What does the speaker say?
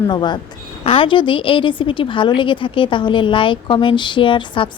ধন্যবাদ। আর যদি এই রেসিপিটি ভালো লেগে থাকে তাহলে like, comment, share, subscribe.